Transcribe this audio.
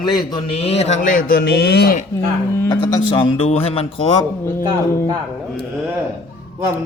เลขตัวนี้ทั้งเลขตัวนี้ แล้วก็ต้องส่องดูให้มันครบ หรือเก้าอยู่กลางเนาะ เออว่ามัน